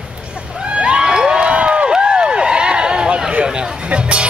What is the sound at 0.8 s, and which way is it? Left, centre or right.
Crowd, right.